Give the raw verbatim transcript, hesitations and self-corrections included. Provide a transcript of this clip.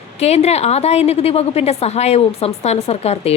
കേന്ദ്ര ആദായ നികുതി വകുപ്പിന്റെ സഹായവും സംസ്ഥാന സർക്കാർ തേടി.